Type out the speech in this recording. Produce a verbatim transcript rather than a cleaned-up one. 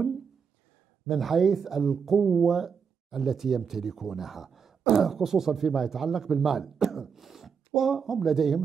من حيث القوة التي يمتلكونها، خصوصا فيما يتعلق بالمال، وهم لديهم.